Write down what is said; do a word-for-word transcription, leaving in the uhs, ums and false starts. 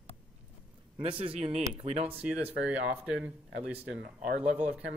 And this is unique. We don't see this very often, at least in our level of chemistry.